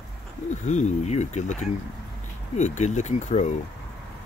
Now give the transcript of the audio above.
Woohoo, you're a good looking crow.